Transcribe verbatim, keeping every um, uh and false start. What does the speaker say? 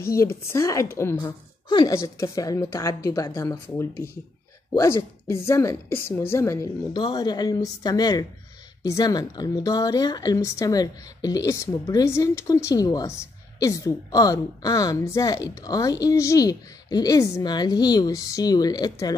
هي بتساعد أمها. هون أجت كفعل متعدي وبعدها مفعول به، وأجت بالزمن اسمه زمن المضارع المستمر، بزمن المضارع المستمر اللي اسمه present continuous. Is و are و am زائد ing. ال is مع ال he وال she وال it.